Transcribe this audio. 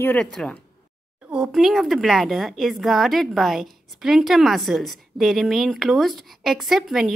Urethra. The opening of the bladder is guarded by sphincter muscles. They remain closed except when